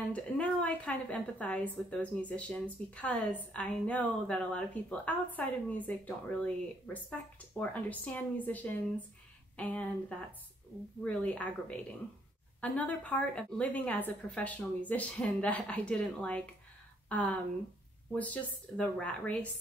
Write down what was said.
And now I kind of empathize with those musicians because I know that a lot of people outside of music don't really respect or understand musicians, and that's really aggravating. Another part of living as a professional musician that I didn't like was just the rat race.